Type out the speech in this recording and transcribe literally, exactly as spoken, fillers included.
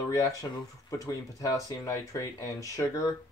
The reaction between potassium nitrate and sugar.